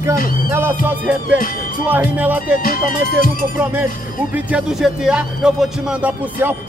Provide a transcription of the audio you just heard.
Ela só se repete. Sua rima ela até tenta, mas cê não compromete. O beat é do GTA, eu vou te mandar pro céu.